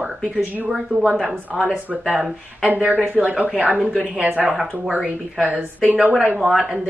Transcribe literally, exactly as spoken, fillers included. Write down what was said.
Because you were the one that was honest with them, and they're gonna feel like, okay, I'm in good hands, I don't have to worry because they know what I want and